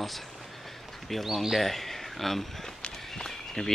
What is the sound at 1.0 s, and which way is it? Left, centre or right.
Speech, centre.